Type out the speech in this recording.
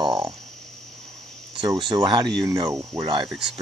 All. So how do you know what I've experienced?